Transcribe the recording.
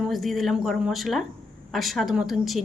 দিয়ে দিলাম গরম মশলা আর স্বাদ মতন চিনি।